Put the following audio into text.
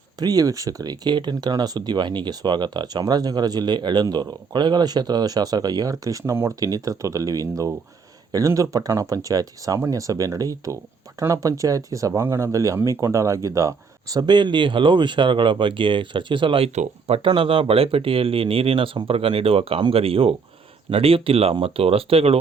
ಪ್ರಿಯ ವೀಕ್ಷಕರೇ, K10 Kannada ಸುದ್ದಿವಾಹಿನಿಗೆ ಸ್ವಾಗತ. ಚಾಮರಾಜನಗರ ಜಿಲ್ಲೆ ಯಳಂದೂರು ಕೊಳ್ಳೇಗಾಲ ಕ್ಷೇತ್ರದ ಶಾಸಕ ಎ.ಆರ್. ಕೃಷ್ಣಮೂರ್ತಿ ನೇತೃತ್ವದಲ್ಲಿ ಇಂದು ಯಳಂದೂರು ಪಟ್ಟಣ ಪಂಚಾಯಿತಿ ಸಾಮಾನ್ಯ ಸಭೆ ನಡೆಯಿತು. ಪಟ್ಟಣ ಪಂಚಾಯಿತಿ ಸಭಾಂಗಣದಲ್ಲಿ ಹಮ್ಮಿಕೊಳ್ಳಲಾಗಿದ್ದ ಸಭೆಯಲ್ಲಿ ಹಲವು ವಿಚಾರಗಳ ಬಗ್ಗೆ ಚರ್ಚಿಸಲಾಯಿತು. ಪಟ್ಟಣದ ಬಳೆಪೇಟೆಯಲ್ಲಿ ನೀರಿನ ಸಂಪರ್ಕ ನೀಡುವ ಕಾಮಗಾರಿಯು ನಡೆಯುತ್ತಿಲ್ಲ ಮತ್ತು ರಸ್ತೆಗಳು.